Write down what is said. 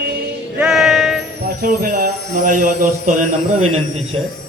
પાછળ ઉભેલા મારા યુવા દોસ્તોને નમ્ર વિનંતી છે.